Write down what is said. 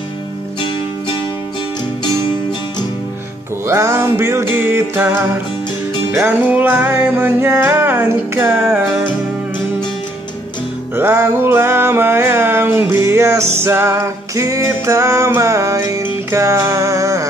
Ku ambil gitar dan mulai menyanyikan lagu lama yang biasa kita mainkan.